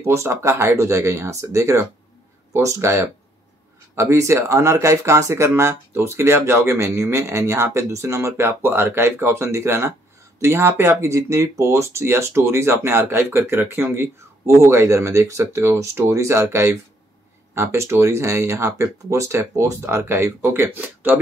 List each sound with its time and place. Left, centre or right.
0.0 s speech: right